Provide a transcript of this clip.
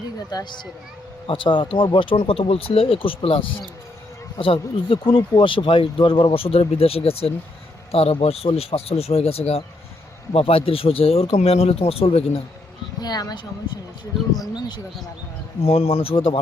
তো আসছিল। আচ্ছা, তোমার বয়স তখন কত বলছিলে? 21 প্লাস। আচ্ছা, যদি কোনো প্রবাসী ভাই 10-12 বছর ধরে বিদেশে গেছেন, তার বয়স 40-45 হয়ে গেছে গা বা 35 হয়েছে, ওরকম ম্যান হলে তোমার চলবে কিনা? হ্যাঁ, আমার সমস্যা নেই, শুধু মন মানসিকতা ভালো হওয়া লাগবে। মন মানসিকতা ভালো।